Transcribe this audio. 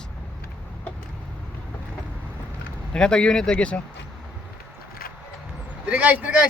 Naghatag unit na, guys, oh. Dire guys, dire guys.